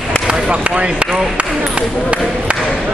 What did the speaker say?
Point par point, go.